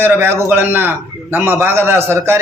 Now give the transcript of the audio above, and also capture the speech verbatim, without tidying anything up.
ಬ್ಯಾಗುಗಳನ್ನು ನಮ್ಮ ಭಾಗದ ಸರ್ಕಾರಿ.